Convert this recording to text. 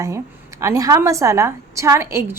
आहे आणि हा मसाला छान एक.